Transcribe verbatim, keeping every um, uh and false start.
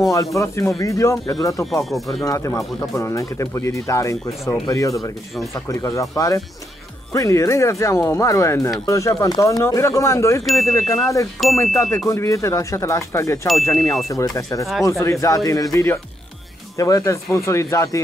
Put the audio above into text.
Al prossimo video. È durato poco, perdonate, ma purtroppo non ho neanche tempo di editare in questo periodo perché ci sono un sacco di cose da fare. Quindi ringraziamo Marwen, lo chef Antonio. Mi raccomando, iscrivetevi al canale, commentate, condividete, lasciate l'hashtag ciao Gianni Miao se volete essere sponsorizzati nel video. Se volete essere sponsorizzati.